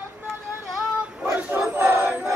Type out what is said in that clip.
والشرطة.